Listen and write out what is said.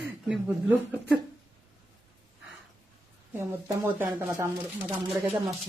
నీ బుద్ధులు. ఇక మొత్తం పోతాడు మా తమ్ముడు. మా తమ్ముడికైతే మస్తు.